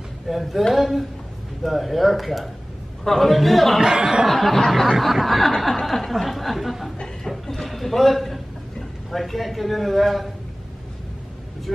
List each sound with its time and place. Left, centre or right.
0.3 s chuckle: centre
3.8 s speech: centre
4.3 s chuckle: centre
7.2 s a sound: centre
9.1 s chuckle: centre